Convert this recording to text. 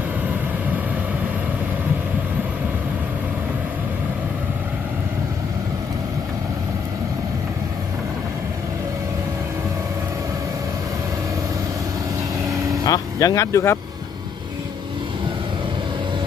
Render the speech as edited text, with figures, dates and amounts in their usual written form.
อ่ะยังงัดอยู่ครับ